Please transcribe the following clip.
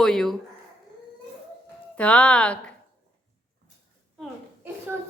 Так. Ісус.